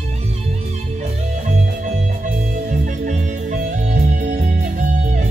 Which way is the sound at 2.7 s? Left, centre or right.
Right.